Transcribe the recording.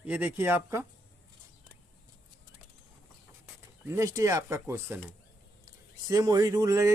ये देखिए आपका नेक्स्ट ये आपका क्वेश्चन है, सेम वही रूल।